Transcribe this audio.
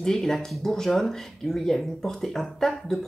Là qui bourgeonne, vous portez un tas de